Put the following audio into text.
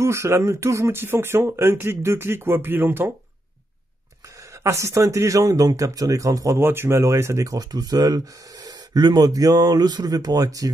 La touche multifonction, un clic, deux clics ou appuyer longtemps. Assistant intelligent, donc capture d'écran trois doigts, tu mets à l'oreille, ça décroche tout seul. Le mode gant, le soulevé pour activer.